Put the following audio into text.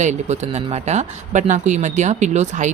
వెళ్ళిపోతుంది అనమాట. బట్ నాకు ఈ మధ్య పిల్లోస్ హైట్.